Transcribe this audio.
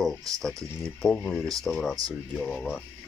Кстати, не полную реставрацию делал, а.